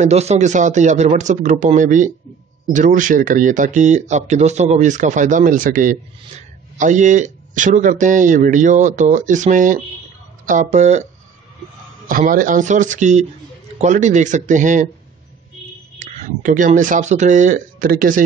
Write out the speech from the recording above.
दोस्तों के साथ या फिर व्हाट्सएप ग्रुपों में भी ज़रूर शेयर करिए ताकि आपके दोस्तों को भी इसका फ़ायदा मिल सके। आइए शुरू करते हैं ये वीडियो। तो इसमें आप हमारे आंसर्स की क्वालिटी देख सकते हैं, क्योंकि हमने साफ़ सुथरे तरीके से।